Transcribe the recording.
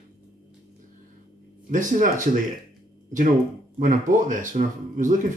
This is actually, do you know, when I bought this, when I was looking